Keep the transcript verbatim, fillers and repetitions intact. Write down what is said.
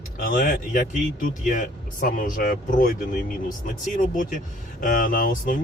Але який тут є саме вже пройдений мінус на цій роботі, е, на основній.